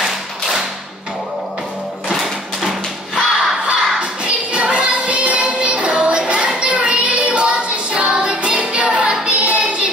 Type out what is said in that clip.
Ha ha! If you're happy and you know it, and you really want to show it. If you're happy and you